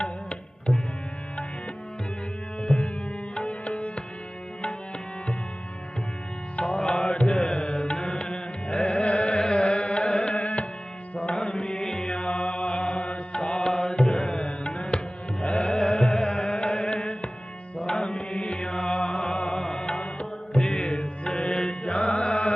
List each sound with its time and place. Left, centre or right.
0.0 s tabla: left
2.6 s music: left
6.6 s music: left
11.3 s music: left
13.4 s music: left